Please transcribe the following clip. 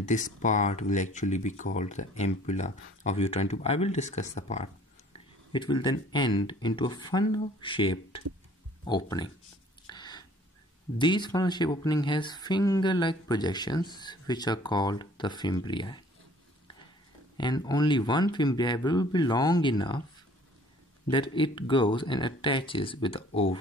This part will actually be called the ampulla of uterine tube. I will discuss the part. It will then end into a funnel-shaped opening. These funnel-shaped opening has finger-like projections which are called the fimbriae. And only one fimbriae will be long enough that it goes and attaches with the ovary.